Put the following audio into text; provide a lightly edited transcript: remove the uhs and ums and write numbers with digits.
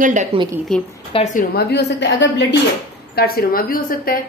Duct में की थी, कार्सिनोमा भी हो सकता है। अगर ब्लडी है कार्सिनोमा भी हो सकता है।